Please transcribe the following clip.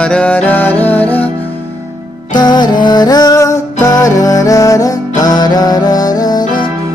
Tararara, tarara, tararara, tararara.